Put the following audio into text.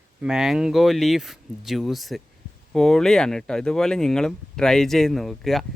Mango leaf juice പൊളിയാണ് കേട്ടോ. ഇതുപോലെ നിങ്ങളും ട്രൈ ചെയ്ത് നോക്കുക.